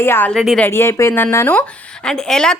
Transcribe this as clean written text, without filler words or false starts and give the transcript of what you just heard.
Already ready అయిపోయింది అన్నాను. And ఎలా